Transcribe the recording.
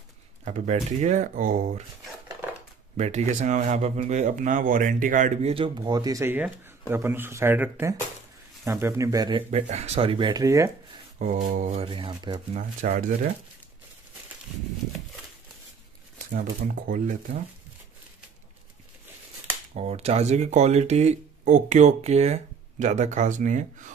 यहाँ पे बैटरी है और बैटरी के संग यहाँ पे अपन को अपना वारंटी कार्ड भी है जो बहुत ही सही है, तो अपन उसको साइड रखते हैं। यहाँ पे अपनी बैटरी है और यहाँ पे अपना चार्जर है, यहाँ पे अपन खोल लेते हैं। और चार्जर की quality okay okay है, ज़्यादा खास नहीं है।